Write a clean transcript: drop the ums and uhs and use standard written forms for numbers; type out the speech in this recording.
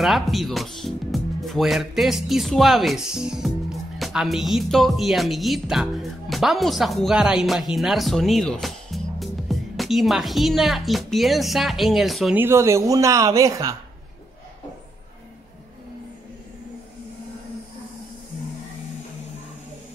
Rápidos, fuertes y suaves. Amiguito y amiguita, vamos a jugar a imaginar sonidos. Imagina y piensa en el sonido de una abeja.